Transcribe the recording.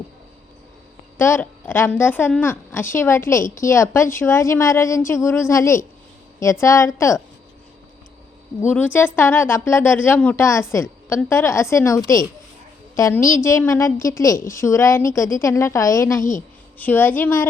तर रामदासांना असे वाटले की आपण शिवाजी महाराजांचे गुरु झाले, याचा अर्थ गुरुच्या स्थानात आपला दर्जा मोठा असेल, पण तर असे नव्हते. त्यांनी जे मनात घेतले शिवरायांनी कधी त्यांना टाळले नाही. शिवाजी महाराज.